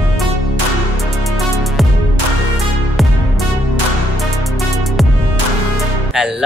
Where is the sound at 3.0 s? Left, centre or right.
Centre.